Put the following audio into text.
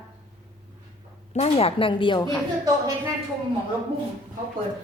นางอยากนั่งเดียวค่ะ นี่คือโต๊ะเฮ็ดหน้าชมหมองลบมุมเขาเปิด